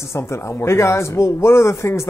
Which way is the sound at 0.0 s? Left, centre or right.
Left.